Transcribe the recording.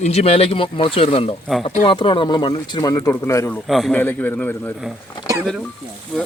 ഇഞ്ചി മേലേക്ക് മുളച്ച് വരുന്നുണ്ടോ, അപ്പോൾ മാത്രമാണ് നമ്മൾ മണ്ണ് ഇച്ചിരി മണ്ണിട്ട് കൊടുക്കേണ്ട കാര്യമുള്ളൂ. ഈ മേലേക്ക് വരുന്ന വരുന്ന വരുന്ന. പിന്നെ ഒരു